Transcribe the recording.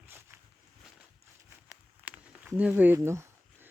Не видно.